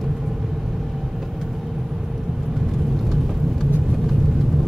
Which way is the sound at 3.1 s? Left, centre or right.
Centre.